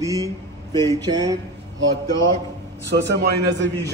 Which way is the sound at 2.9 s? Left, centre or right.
Right.